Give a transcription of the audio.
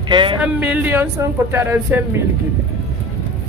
100 millions on ko 35 000 gibi.